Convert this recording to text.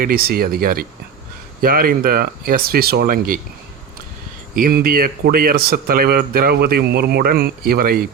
ADC அதிகாரி. யார் இந்த SV Solanki? இந்திய குடியரசுத் தலைவர் திரௌபதி முர்முடன் இவரை